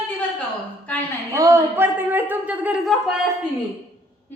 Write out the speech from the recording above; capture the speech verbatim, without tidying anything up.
ती बरं का हो, काय नाही. हो, प्रत्येक वेळेस तुमच्याच घरी झोपाय असते मी.